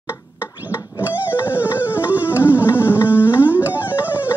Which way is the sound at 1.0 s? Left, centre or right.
Right.